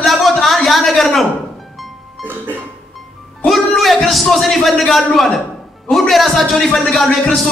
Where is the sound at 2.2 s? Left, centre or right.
Right.